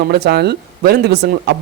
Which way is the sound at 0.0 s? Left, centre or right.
Right.